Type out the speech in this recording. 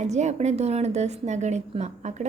આજે આપણે ધોરણ 10ના ગણિતમાં આંકડા.